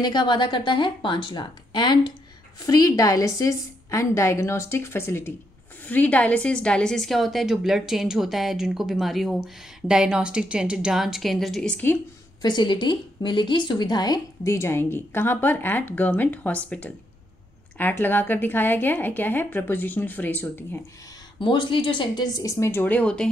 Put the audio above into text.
का वादा करता है? 5 lakh. And free dialysis and diagnostic facility. Free dialysis, dialysis क्या होता है? जो ब्लड चेंज होता है जिनको बीमारी हो, डायग्नोस्टिक चेंज, जांच केंद्र, जो इसकी फैसिलिटी मिलेगी, सुविधाएं दी जाएंगी। कहाँ पर? At government hospital. Eight लगाकर दिखाया गया है, क्या है? प्रपोजिशनल फ्रेज होती है। मोस्टली जो सेंटेंस इसमें जोड़े होते हैं।